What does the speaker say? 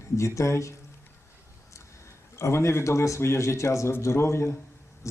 Дітей. А вони віддали своє життя за здоров'я.